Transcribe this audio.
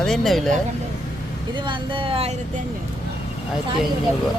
அது என்ன விலை? இது வந்து 1500. 1500 ரூபா.